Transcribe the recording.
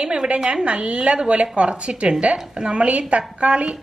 ഇവിടെ ഞാൻ നല്ലതുപോലെ കുറച്ചിട്ടുണ്ട്. നമ്മൾ ഈ തക്കാളി